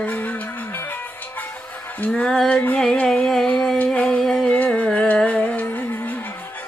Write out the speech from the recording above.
No, yeah.